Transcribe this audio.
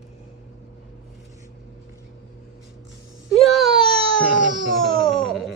No!